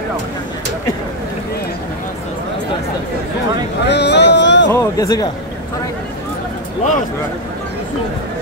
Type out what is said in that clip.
ও, গেছে গা।